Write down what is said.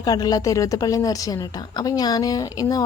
കടലുള്ള തെരുവത്തുപള്ളി നേർച്ചയാണ് കേട്ടോ. അപ്പം ഞാൻ ഇന്ന്